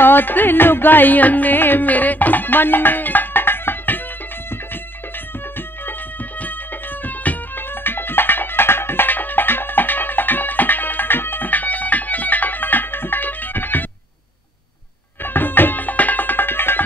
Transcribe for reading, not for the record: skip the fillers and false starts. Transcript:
बहुत लुगाइयों ने मेरे मन में।